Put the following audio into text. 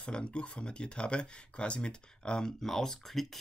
Vorlagen durchformatiert habe, quasi mit Mausklick.